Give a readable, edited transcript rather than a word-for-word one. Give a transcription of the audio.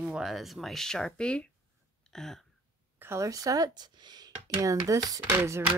Was my Sharpie color set, and this is